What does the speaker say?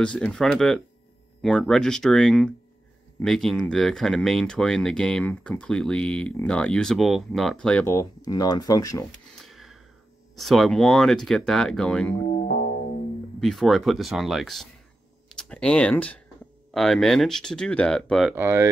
In front of it weren't registering, making the kind of main toy in the game completely not usable, not playable, non-functional. So I wanted to get that going before I put this on legs. And I managed to do that, but I